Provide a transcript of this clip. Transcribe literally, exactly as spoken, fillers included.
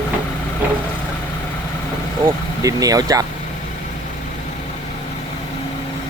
โอ้ ดินเหนียวจัด